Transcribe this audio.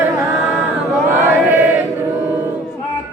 Waheguru.